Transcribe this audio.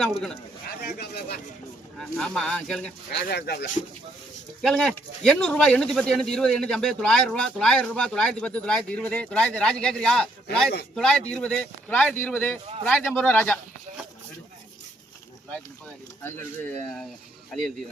தான் கொடுக்கணும். ஆமா, கேளுங்க கேளுங்க. 800 ரூபாய், 810, 820, 850, 900 ரூபாய், 900 ரூபாய், 910, 920, 900. ராஜா கேட்குறியா? 920, 920, 950 ரூபா ராஜா. 930. அதுக்கடுத்து அழி எழுதி.